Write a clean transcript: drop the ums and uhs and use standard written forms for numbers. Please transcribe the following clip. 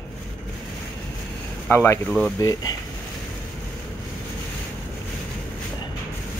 I like it a little bit.